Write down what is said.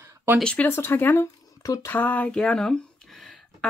Und ich spiele das total gerne. Total gerne.